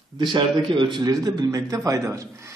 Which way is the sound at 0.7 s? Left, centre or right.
Right.